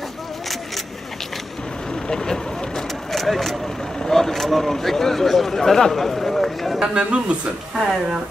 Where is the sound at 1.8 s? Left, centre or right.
Centre.